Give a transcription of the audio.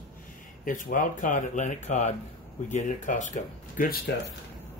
It's wild cod, Atlantic cod. We get it at Costco. Good stuff.